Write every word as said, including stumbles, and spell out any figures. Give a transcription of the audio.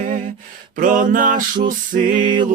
про нашу силу.